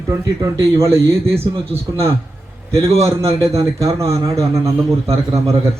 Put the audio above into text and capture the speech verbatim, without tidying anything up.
Twenty twenty ఇవాళ ఏ దేశంలో చూసుకున్నా తెలుగువారు ఉన్నారంటే దానికి కారణం ఆనాడు అన్న నందమూరి తారక రామారావు గారు.